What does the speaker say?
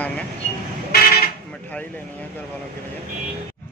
हमें मिठाई लेनी है घर वालों के लिए।